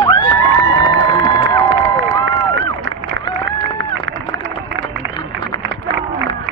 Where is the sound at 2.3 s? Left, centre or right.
Right.